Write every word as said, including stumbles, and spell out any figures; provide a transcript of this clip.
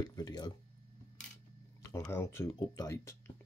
Quick video on how to update.